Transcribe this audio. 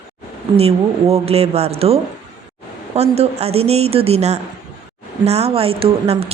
ನೀವು ಹೋಗಲೇಬಾರ್ದು. ಒಂದು 15 ದಿನ ನಾವಾಯಿತು ನಮ್ಮ.